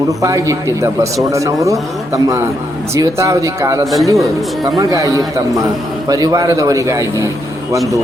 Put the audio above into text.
ಮುಡುಪಾಗಿಟ್ಟಿದ್ದ ಬಸವಣ್ಣನವರು ತಮ್ಮ ಜೀವಿತಾವಧಿ ಕಾಲದಲ್ಲಿಯೂ ತಮಗಾಗಿ, ತಮ್ಮ ಪರಿವಾರದವರಿಗಾಗಿ ಒಂದು.